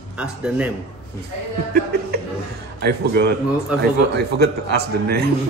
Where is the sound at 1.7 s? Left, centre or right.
Right.